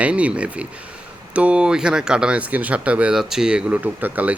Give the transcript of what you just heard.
নেয়নি মেবি। তো এখানে কাটানা স্ক্রিন শার্টটা পেয়ে যাচ্ছি, এগুলো টুকটাক।